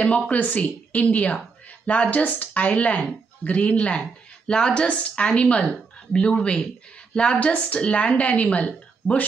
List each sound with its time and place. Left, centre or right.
0.3 s a woman's voice: left